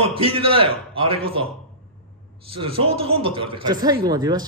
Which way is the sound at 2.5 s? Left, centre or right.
Centre.